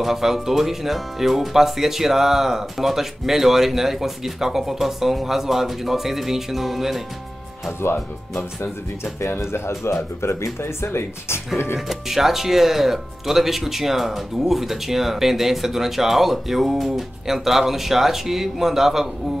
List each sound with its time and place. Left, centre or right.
0.0 s speech: centre
7.8 s speech: left
9.4 s speech: left
11.9 s speech: centre